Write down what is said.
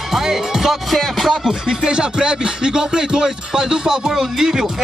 Aê, só que cê é fraco e seja breve, igual Play 2. Faz um favor, o nível.